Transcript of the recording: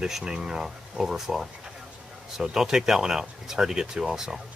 Conditioning overflow. So don't take that one out. It's hard to get to also.